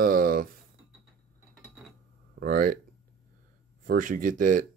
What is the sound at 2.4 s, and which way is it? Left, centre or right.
Speech, right.